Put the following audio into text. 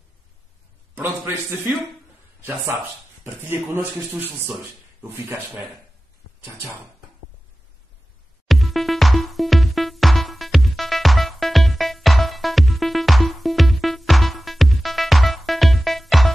Pronto para este desafio? Já sabes, partilha connosco as tuas soluções. Eu fico à espera. Tchau, tchau.